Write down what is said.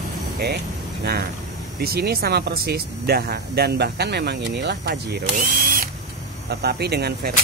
Oke. Nah, di sini sama persis dan bahkan memang inilah Pajero, tetapi dengan versi